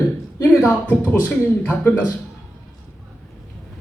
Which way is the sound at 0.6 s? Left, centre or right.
Centre.